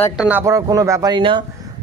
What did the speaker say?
একটা না পড়ার কোনো ব্যাপারই না।